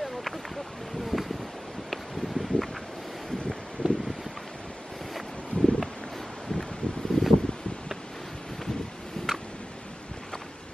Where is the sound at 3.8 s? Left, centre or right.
Left.